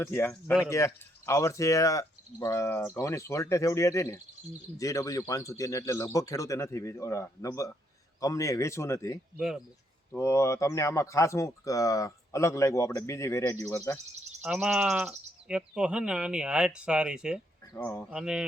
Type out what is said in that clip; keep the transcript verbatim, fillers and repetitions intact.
નથી આ, કારણ કે આ વર્ષે અ, ઘઉંની શોર્ટેજ એવડી હતી ને જે ડબલ્યુ પાંચસો તેર, એટલે લગભગ ખેડૂતે નથી વેચ ઓલા, નબ કંપનીએ વેચ્યું નથી. બરાબર. તો તમને આમાં ખાસ હું અ, અલગ લાગ્યું આપણે બીજી વેરાયટીઓ કરતા? આમાં એક તો હે ને આની હાઈટ સારી છે હા. અને.